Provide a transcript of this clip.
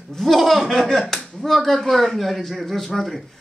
Во! Во какой у меня Алексей, ну смотри.